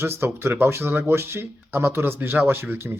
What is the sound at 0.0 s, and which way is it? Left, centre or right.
Speech, right.